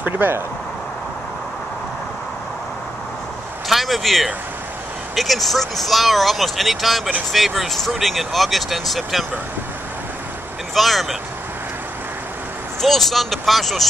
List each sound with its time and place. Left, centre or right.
0.0 s speech: right
3.6 s a sound: centre
5.1 s speech: centre
10.7 s speech: centre
12.8 s speech: centre